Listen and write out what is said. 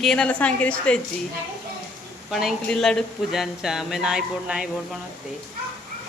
ಏನಲ್ಲ ಸಾಂಕಿರ ಇಷ್ಟ ಇಜ್ಜಿ ಪಣ ಎಂಕ್ಲು ಇಲ್ಲಡ್ ಪೂಜೆ ಅಂಚ ಆಮೆ ನಾಯಿ ಬೋಡ್ ನಾಯಿ ಬೋಡ್ ಪಣತ್ತೆ.